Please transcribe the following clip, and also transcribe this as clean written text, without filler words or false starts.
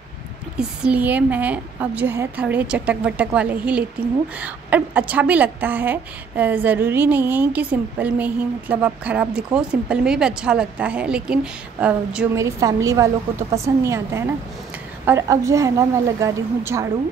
इसलिए मैं अब जो है थोड़े चटक वटक वाले ही लेती हूँ और अच्छा भी लगता है। ज़रूरी नहीं है कि सिंपल में ही मतलब आप ख़राब दिखो, सिंपल में भी अच्छा लगता है, लेकिन जो मेरी फैमिली वालों को तो पसंद नहीं आता है ना। और अब जो है ना मैं लगा रही हूँ झाड़ू।